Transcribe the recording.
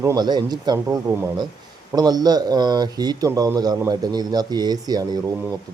റൂമല്ല, engine control റൂമാണ്. ഇവിടെ നല്ല ഹീറ്റ് ഉണ്ടാകുന്ന കാരണമായിട്ട് തന്നെ ഇതിനകത്ത് AC ആണ് ഈ റൂം മൊത്തം.